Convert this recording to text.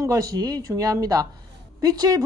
것이 중요합니다. 빛의